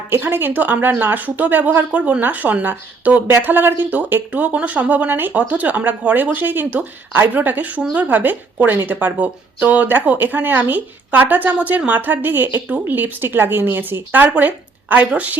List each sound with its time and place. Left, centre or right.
0.1 s speech: right
3.4 s speech: right
14.1 s speech: right